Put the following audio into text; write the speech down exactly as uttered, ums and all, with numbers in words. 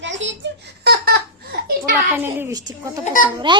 পোলা পাইনে লিপস্টিক কত পছন্দ করে।